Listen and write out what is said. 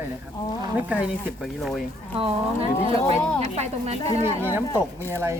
เลยครับ อ๋อ ไม่ไกลนี่10กว่ากิโลเอง อ๋อ งั้น อยู่ที่ ไปงั้นไปตรงนั้น ที่มีน้ำตกมีอะไร